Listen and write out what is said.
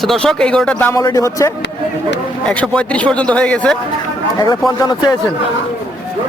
দর্শক, এই গরুটার দাম অলরেডি হচ্ছে 135 পর্যন্ত হয়ে গেছে, 1,55,000 চেয়েছেন।